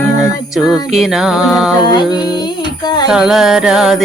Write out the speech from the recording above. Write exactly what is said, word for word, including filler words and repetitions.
നനച്ചു കിനാവ് തളരാതെ.